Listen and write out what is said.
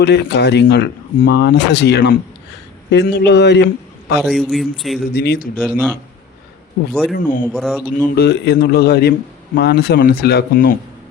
കാര്യങ്ങൾ മാനസ ചെയ്യണം എന്നുള്ള കാര്യം പറയുകയും ചെയ്തതിനെ തുടർന്ന് വരുൺ ഓവറാകുന്നുണ്ട് എന്നുള്ള കാര്യം മാനസ മനസ്സിലാക്കുന്നു.